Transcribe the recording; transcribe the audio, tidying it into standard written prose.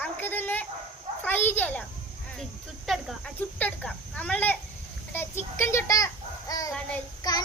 നമുക്കിതൊന്ന് ഫ്രൈ ചെയ്യാം. ചുട്ടെടുക്കാം. ചുട്ടെടുക്കാം. നമ്മളുടെ ചിക്കൻ ചുട്ട. കനൽ.